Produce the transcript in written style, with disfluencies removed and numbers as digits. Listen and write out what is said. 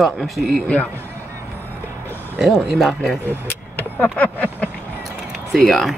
Talk when she eating. Yeah. Ew, your mouth nasty. See y'all.